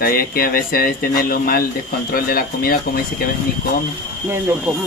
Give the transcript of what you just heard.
Es que a veces es tenerlo mal descontrol de la comida, como dice que a veces ni come. Bueno, como.